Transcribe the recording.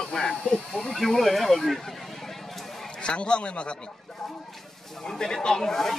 ผมคิวเลยนะแบบนี้ สังทองแม่นบ่ครับนี่